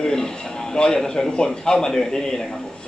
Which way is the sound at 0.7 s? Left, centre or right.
Centre.